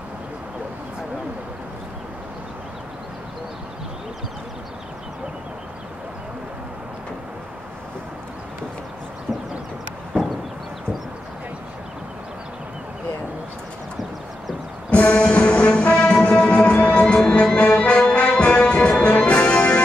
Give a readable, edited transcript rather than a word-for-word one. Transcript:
Yeah.